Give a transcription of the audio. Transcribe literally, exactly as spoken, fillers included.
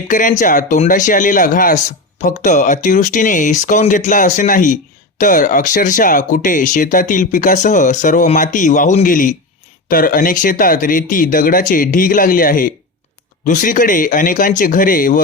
शेतकऱ्यांच्या तोंडाशी आलेला घास फक्त अतिवृष्टीने हिसकावून घेतला असे नाही, तर अक्षरशः कुठे शेतातील पिकासह सर्व माती वाहून गेली, तर अनेक शेतात रेती दगडाचे ढीग लागले आहे. दुसरीकडे अनेकांचे घरे व.